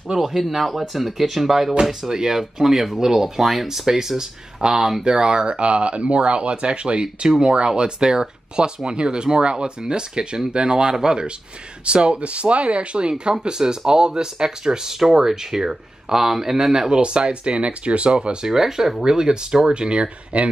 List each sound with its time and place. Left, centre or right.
0.1 s speech: centre
0.5 s speech: centre
1.9 s speech: centre; by 7.2 s right
7.2 s speech: right
11.8 s speech: right
13.4 s speech: right
16.9 s speech: right
18.5 s speech: centre
19.7 s speech: right
20.3 s speech: right